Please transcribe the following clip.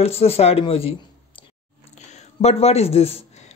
Else the sad emoji. But what is this?